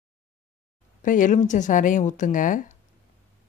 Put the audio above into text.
இப்போ எலுமிச்சை சாறையும் ஊற்றுங்க.